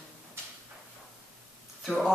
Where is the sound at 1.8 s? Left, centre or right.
Centre.